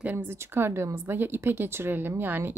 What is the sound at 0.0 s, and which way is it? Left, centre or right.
A woman's voice, right.